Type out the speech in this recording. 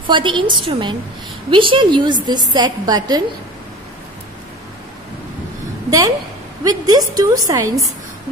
For the instrument, we shall use this set button. Then with these two signs,